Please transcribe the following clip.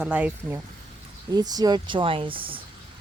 Life nyo. It's your choice.